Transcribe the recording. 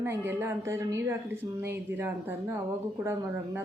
ಹಿಂಗೆಲ್ಲ ಅಂತ ಇದ್ರು, ನೀವು ಯಾಕ್ರಿ ಸುಮ್ಮನೆ ಇದ್ದೀರಾ ಅಂತ ಅಂದು. ಅವಾಗೂ ಕೂಡ ರಂಗನಾಥ್.